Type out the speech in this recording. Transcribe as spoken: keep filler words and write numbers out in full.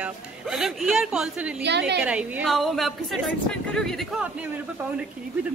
मतलब E R call से relief लेकर आई हुई है। हाँ, वो मैं आपके साथ टाइम स्पेंड करूँगी। देखो, आपने मेरे ऊपर पाँव रखी। कोई।